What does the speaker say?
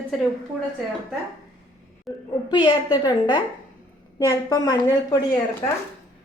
ഇച്ചിരി ഉപ്പൂടെ ചേർത്ത്, ഉപ്പ് ചേർത്തിട്ടുണ്ട്. ഇനി അല്പം മഞ്ഞൾപ്പൊടി ചേർക്കാം.